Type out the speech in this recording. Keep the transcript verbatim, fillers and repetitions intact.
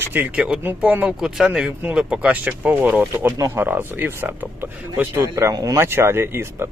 Тільки одну помилку, це не вімкнули показчик повороту одного разу. І все. Тобто, ось тут прямо в началі іспиту.